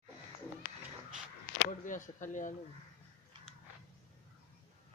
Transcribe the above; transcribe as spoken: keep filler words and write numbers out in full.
खोट बी असं खाली आलं.